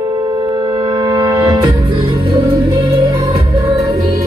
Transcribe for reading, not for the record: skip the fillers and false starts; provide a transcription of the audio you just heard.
(no speech)